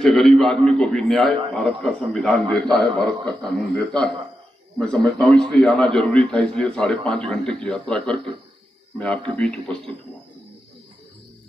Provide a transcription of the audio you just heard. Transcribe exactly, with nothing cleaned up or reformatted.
से गरीब आदमी को भी न्याय भारत का संविधान देता है, भारत का कानून देता है। मैं समझता हूं इसलिए आना जरूरी था, इसलिए साढ़े पांच घंटे की यात्रा करके मैं आपके बीच उपस्थित हुआ।